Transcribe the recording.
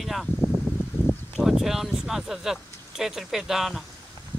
To će oni smazat za 4-5 dana.